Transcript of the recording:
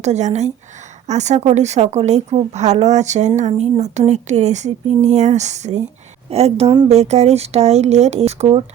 জানাই। আশা করি সকলেই খুব ভালো আছেন। আমি নতুন একটি রেসিপি নিয়ে আসছি, একদম বেকারি স্টাইলের বিস্কুট।